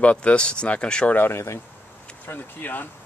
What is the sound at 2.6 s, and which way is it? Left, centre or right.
Speech, left.